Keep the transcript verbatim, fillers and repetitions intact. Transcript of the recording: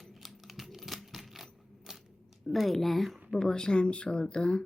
Böyle bu boşalmış oldu.